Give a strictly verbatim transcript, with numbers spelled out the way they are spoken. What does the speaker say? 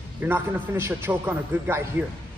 You're not gonna finish a choke on a good guy here.